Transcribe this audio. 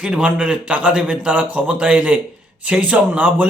ভাণ্ডারের টাকা দেবেন তারা ক্ষমতায় এলে, সেই সব না বলে।